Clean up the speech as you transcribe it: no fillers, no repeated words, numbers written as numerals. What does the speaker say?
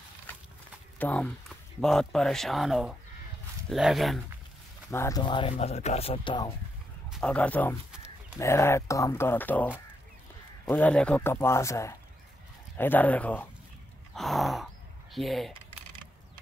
तुम बहुत परेशान हो, लेकिन मैं तुम्हारी मदद कर सकता हूँ अगर तुम मेरा एक काम करो तो। उधर देखो कपास है, इधर देखो, हाँ ये।